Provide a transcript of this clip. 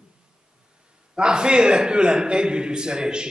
Már félre tőlem együgyű szerénység.